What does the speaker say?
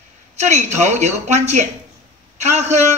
这里头有个关键，他喝。